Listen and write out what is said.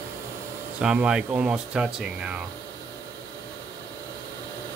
So I'm like almost touching now.